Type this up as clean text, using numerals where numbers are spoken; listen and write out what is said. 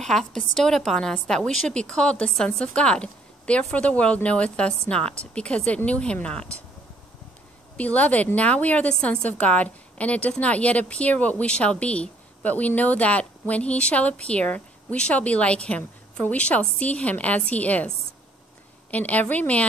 Hath bestowed upon us, that we should be called the sons of God. Therefore the world knoweth us not, because it knew him not. Beloved, now we are the sons of God, and it doth not yet appear what we shall be. But we know that when he shall appear, we shall be like him, for we shall see him as he is. And every man